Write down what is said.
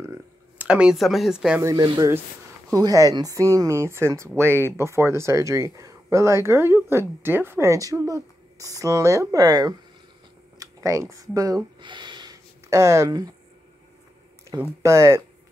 I mean, some of his family members who hadn't seen me since way before the surgery were like, girl, you look different. You look slimmer. Thanks, boo. But